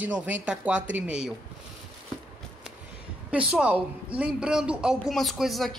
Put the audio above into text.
4,5. Pessoal, lembrando algumas coisas aqui.